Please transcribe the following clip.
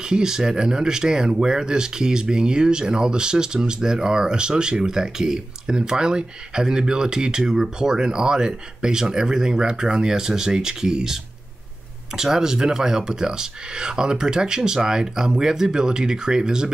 Key set and understand where this key is being used and all the systems that are associated with that key. And then finally, having the ability to report and audit based on everything wrapped around the SSH keys. So how does Venafi help with this? On the protection side, we have the ability to create visibility.